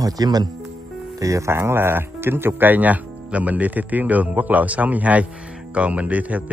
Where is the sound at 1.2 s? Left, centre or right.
Right.